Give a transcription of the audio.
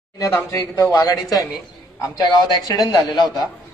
महिन्यात आमच्या इथं वाघाडीचा आहे मी, आमच्या गावात ॲक्सिडेंट झालेला होता.